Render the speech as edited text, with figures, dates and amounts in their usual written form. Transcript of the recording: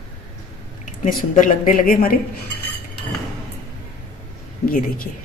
कितने सुंदर लगने लगे हमारे। ये देखिए।